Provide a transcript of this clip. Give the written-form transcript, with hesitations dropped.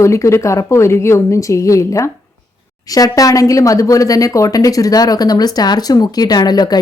തൊലിക്കൊരു കറുപ്പ് വരികയോ ഒന്നും ചെയ്യുകയില്ല. ഷർട്ടാണെങ്കിലും അതുപോലെ തന്നെ കോട്ടന്റെ ചുരിദാറൊക്കെ നമ്മൾ സ്റ്റാർച്ച് മുക്കിയിട്ടാണല്ലോ.